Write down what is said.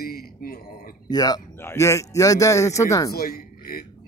Eating on. Yeah. Nice. Yeah, that sometimes. It's like it.